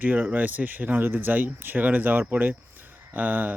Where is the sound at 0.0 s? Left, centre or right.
Right.